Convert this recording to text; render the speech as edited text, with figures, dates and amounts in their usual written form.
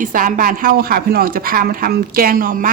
อีสานบ้านเฮาค่ะ พี่น้องจะพามาทำแกงหน่อไม้